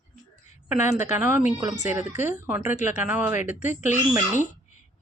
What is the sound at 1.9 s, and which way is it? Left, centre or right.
Speech, centre.